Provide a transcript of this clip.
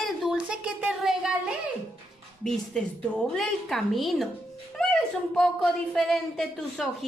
El dulce que te regalé. Vistes doble el camino. Mueves un poco diferente tus ojitos.